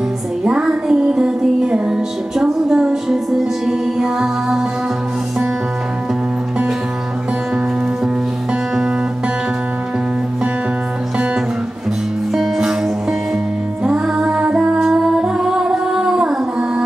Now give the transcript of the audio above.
虽然你的敌人始终都是自己呀。哒哒哒哒。